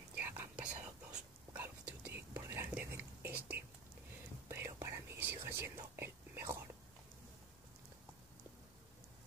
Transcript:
Ya han pasado dos Call of Duty por delante de este, pero para mí sigue siendo el mejor.